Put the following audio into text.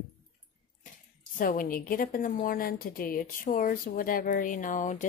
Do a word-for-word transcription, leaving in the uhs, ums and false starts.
So when you get up in the morning to do your chores or whatever, you know, just